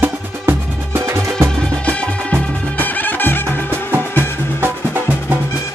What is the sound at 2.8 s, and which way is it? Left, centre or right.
Music, left.